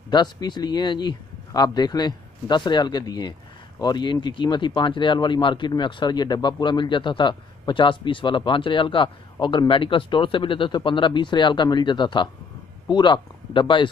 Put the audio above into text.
10 piece लिए हैं जी, आप देख लें, 10 रियाल के दिए हैं। और ये इनकी कीमत ही 5 रियाल वाली मार्केट में अक्सर ये डब्बा पूरा मिल जाता था, 50 पीस वाला 5 रियाल का। और अगर मेडिकल स्टोर से भी लेते तो 15-20 रियाल का मिल जाता था पूरा डब्बा।